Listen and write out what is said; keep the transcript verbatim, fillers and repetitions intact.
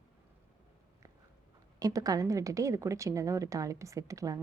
இப்போ கலந்து விட்டுட்டு இது கூட சின்னதாக ஒரு தாளிப்பு சேர்த்துக்கலாங்க.